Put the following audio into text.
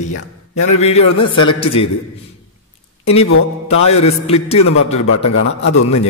ചെയ്യാം. ഞാനൊരു വീഡിയോ ഒന്ന് സെലക്ട് ചെയ്ത് ഇനിയിപ്പോൾ താഴെ ഒരു സ്പ്ലിറ്റ് എന്ന് പറഞ്ഞിട്ടൊരു ബട്ടൺ കാണാം, അതൊന്ന്.